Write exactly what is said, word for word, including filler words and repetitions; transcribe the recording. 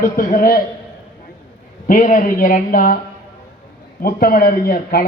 நடத்துகிற பேரறிஞர் அண்ணா, முத்தமிழறிஞர் கலை.